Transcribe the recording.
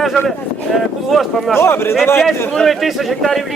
Належали колгоспам нашим. Добре, Ми давайте. 5,5 тисяч гектарів.